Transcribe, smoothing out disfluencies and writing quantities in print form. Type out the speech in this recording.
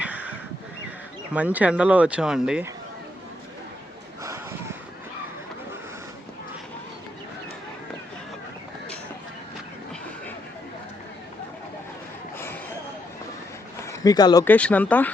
మంచి ఎండలో వచ్చామండి. మీకు ఆ లొకేషన్ అంతా.